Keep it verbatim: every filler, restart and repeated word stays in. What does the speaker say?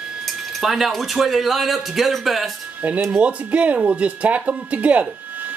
Find out which way they line up together best. And then once again, we'll just tack them together.